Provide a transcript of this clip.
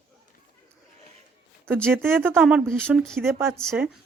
তো যেতে যেতে তো আমার ভীষণ খিদে পাচ্ছে।